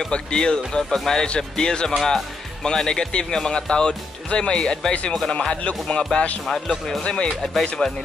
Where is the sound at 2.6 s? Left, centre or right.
Centre.